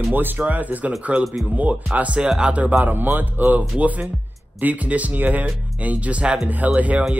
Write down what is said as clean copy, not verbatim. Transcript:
Moisturized, it's gonna curl up even more. I say after about a month of Wulfin, deep conditioning your hair, and just having hella hair on your